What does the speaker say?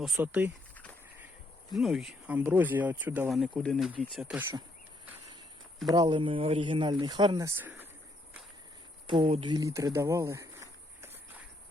Осоти. Ну і амброзія отсюда нікуди не діться. Те, що брали ми оригінальний Харнес, по 2 літри давали.